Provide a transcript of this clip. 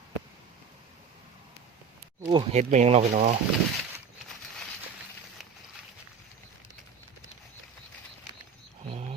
โอ้เห็ดเป็นหยังเนาะพี่น้องเนาะ